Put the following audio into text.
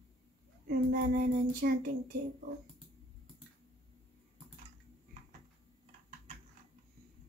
And then an enchanting table.